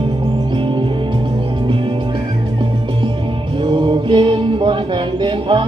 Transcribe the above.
อยู่กินบนแผ่นดินของ